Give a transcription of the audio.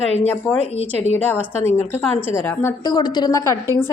കഴിഞ്ഞപ്പോൾ ഈ ചെടിയുടെ അവസ്ഥ നിങ്ങൾക്ക് കാണിച്ചു തരാം. നട്ടുകൊടുത്തിരുന്ന കട്ടിങ്സ്.